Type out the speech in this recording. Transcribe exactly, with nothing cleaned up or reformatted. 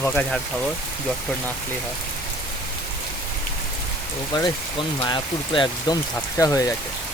বকা ঝাড় খাবো, জ্বর টর না আসলেই হয়। ওপারে ইস্কন মায়াপুর পুরো একদম ঝাপসা হয়ে গেছে।